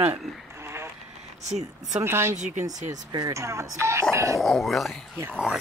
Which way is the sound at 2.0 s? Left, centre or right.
Right.